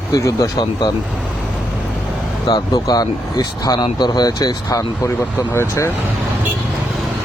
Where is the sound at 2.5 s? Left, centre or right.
Left.